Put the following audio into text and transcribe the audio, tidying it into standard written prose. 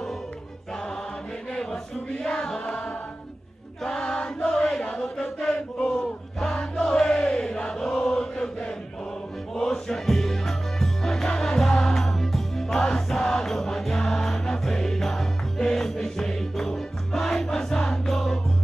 Tamén eu asubiaba cando era do teu tempo, cando era do teu tempo. Hoxe aquí, mañana alá, pasado mañana feira, deste xeito vai pasando.